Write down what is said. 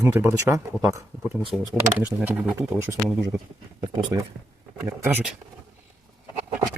Внутрь бардачка, отак, і потім висовую. Спробуємо, звісно, зняти відео тут, але щось воно не дуже тут так просто, як кажуть.